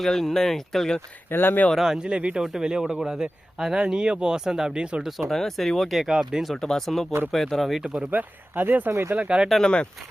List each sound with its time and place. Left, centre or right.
0.0 s speech: centre
1.3 s speech: left
1.7 s speech: centre
5.3 s speech: centre
6.1 s speech: centre
6.5 s speech: centre
7.9 s speech: right
8.9 s speech: right
9.1 s speech: centre
9.5 s speech: centre